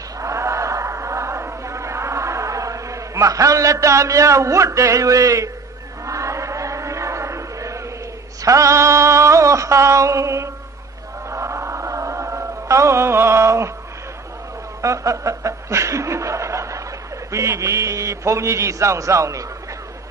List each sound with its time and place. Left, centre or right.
0.2 s chant: right
8.4 s a sound: right
11.2 s chant: right
14.8 s chuckle: right
17.3 s a man's voice: right